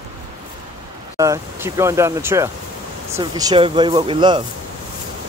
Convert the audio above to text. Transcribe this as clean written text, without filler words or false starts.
Keep going down the trail so we can show everybody what we love.